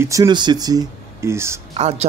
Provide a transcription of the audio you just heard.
Itunu City is